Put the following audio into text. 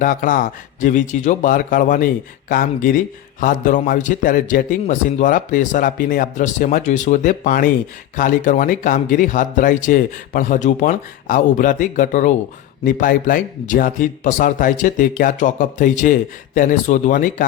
ઢાંકણા જેવી ચીજો બહાર કાઢવાની કામગીરી હાથ ધરવામાં આવી છે. ત્યારે જેટિંગ મશીન દ્વારા પ્રેશર આપીને આપ દ્રશ્યમાં જોઈશું તે પાણી ખાલી કરવાની કામગીરી હાથ ધરાઈ છે. પણ હજુ પણ આ ઉભરાતી ગટરોની પાઇપલાઇન જ્યાંથી પસાર થાય છે તે ક્યાં ચોકઅપ થઈ છે તેને શોધવાની.